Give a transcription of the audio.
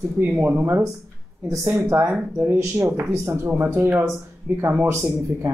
To be more numerous. In the same time, the ratio of the distant raw materials become more significant.